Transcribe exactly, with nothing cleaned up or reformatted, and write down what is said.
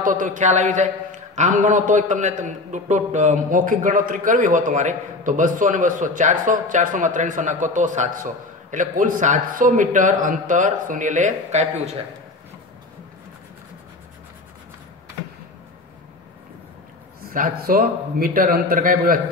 તો ખ્યાલ આવી જાય. આમ ગણો તોય તમને મૌખિક ગણતરી કરવી હોય તમારે તો બસો અને બસો ચારસો, ચારસોમાં ત્રણસો નાખો તો સાતસો, એટલે કુલ સાતસો મીટર અંતર સુનિલે કાપ્યું છે. સાતસો મીટર અંતર કાપ્યું.